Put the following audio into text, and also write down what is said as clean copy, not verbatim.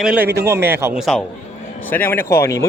มันเลยมีแต่งัวแม่เขาหมูเสา แสดงว่าในคอกนี่